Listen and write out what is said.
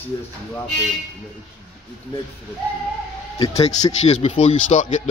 Years you have it makes fruit. It takes 6 years before you start get the